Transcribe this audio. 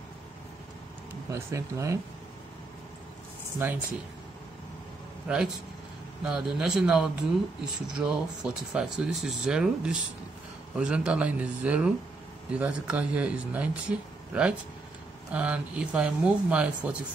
My faint line, 90, right? Now the next thing I'll do is to draw 45. So this is 0, this horizontal line is 0, the vertical here is 90, right? And if I move my 45